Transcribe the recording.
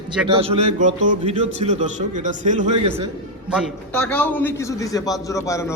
এটা আসলে গত ভিডিও ছিল দর্শক, এটা সেল হয়ে গেছে, বাট টাকাও উনি কিছু দিছে 5 জোড়া পায়রা।